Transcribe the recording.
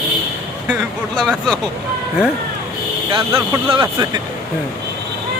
পোটলা বেচো। হ্যাঁ। গাঞ্জার পোটলা বেচে। হ্যাঁ।